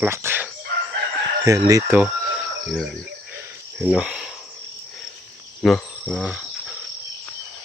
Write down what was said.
Ayan dito. Ayan. Ano. No.